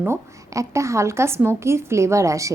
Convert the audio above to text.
একটা হালকা smoky flavour আসে।